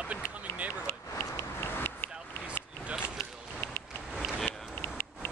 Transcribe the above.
Up and coming neighborhood. Southeast Industrial. Yeah.